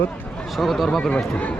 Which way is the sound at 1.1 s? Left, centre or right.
Left.